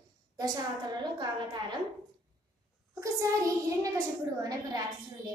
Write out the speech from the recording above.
దశావతారాలలో ఒక అవతారం. ఒకసారి హిరణ్యకశిపుడు అనే ఒక రాక్షసుడు.